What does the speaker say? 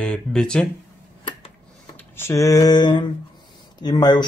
Biții. Și e mai